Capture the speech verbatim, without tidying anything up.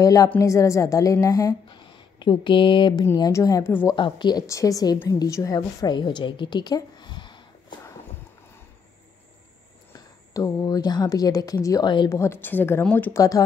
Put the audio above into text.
Oil आपने ज़रा ज़्यादा लेना है क्योंकि भिंडियाँ जो हैं फिर वो आपकी अच्छे से भिंडी जो है वो फ्राई हो जाएगी, ठीक है। तो यहाँ पे ये देखें जी ऑयल बहुत अच्छे से गर्म हो चुका था।